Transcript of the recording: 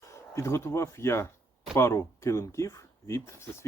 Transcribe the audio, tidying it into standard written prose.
Підготував я пару килимків від Всесвітньої.